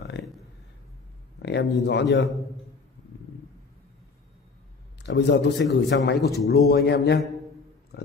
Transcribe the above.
Đấy. Anh em nhìn rõ chưa? Bây giờ tôi sẽ gửi sang máy của chủ lô anh em nhé.